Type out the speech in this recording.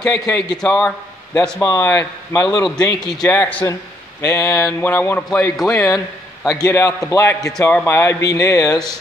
KK guitar. That's my little dinky Jackson. And when I want to play Glenn, I get out the black guitar, my Ibanez.